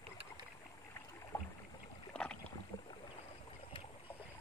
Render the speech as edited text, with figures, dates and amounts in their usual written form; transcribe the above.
(no speech)